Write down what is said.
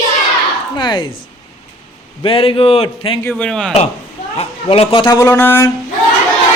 Nice, very good, thank you very much. বলো, কথা বলো না।